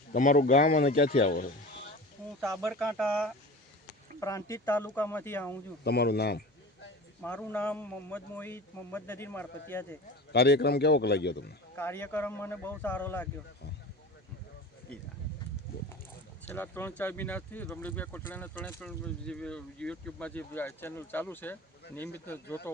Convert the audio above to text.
તમારું ગામ અને ક્યાંથી આવો છો? હું સાબરકાંઠા પ્રાંતિજ તાલુકામાંથી આવું છું. તમારું નામ? મારું નામ મોહમ્મદ મોહિત મોહમ્મદ નદીર મારફતિયા છે. કાર્યક્રમ કેવો લાગ્યો તમને? કાર્યક્રમ મને બહુ સારો લાગ્યો. છેલ્લા 3-4 મહિનાથી રમણીકભાઈ કોટડાના ત્રણે ત્રણ જે યુટ્યુબમાં જે ચેનલ ચાલુ છે, નિયમિત જોતો.